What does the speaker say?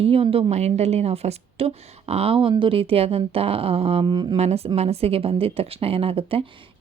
ಈ ಒಂದು ಮೈಂಡಲ್ಲಿ ನಾವು ಫಸ್ಟು ಆ ಒಂದು ರೀತಿಯಾದಂಥ ಮನಸ್ಸಿಗೆ ಬಂದಿದ ತಕ್ಷಣ ಏನಾಗುತ್ತೆ?